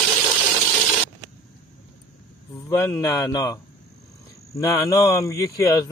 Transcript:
و نعنا. نعنا هم یکی از